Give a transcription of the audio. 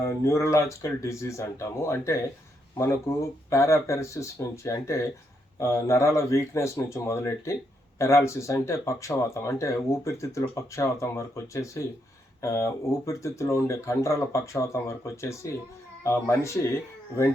Neurological disease అంటాము. అంటే మనకు పారాపెరసిస్ నుంచి, అంటే నరాల వీక్నెస్ నుంచి మొదలెట్టి పెరాలసిస్ అంటే పక్షవాతం, అంటే ఊపిరితిత్తుల పక్షవాతం వరకు వచ్చేసి, ఊపిరితిత్తులో ఉండే కండరాల పక్షవాతం వరకు వచ్చేసి మనిషి.